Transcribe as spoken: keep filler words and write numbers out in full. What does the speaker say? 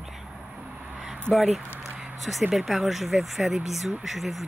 Bon allez, sur ces belles paroles, je vais vous faire des bisous. Je vais vous